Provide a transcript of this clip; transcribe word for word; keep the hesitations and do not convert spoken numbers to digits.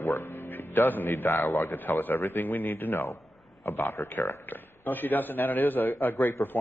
Work. She doesn't need dialogue to tell us everything we need to know about her character. No, she doesn't, and it is a, a great performance.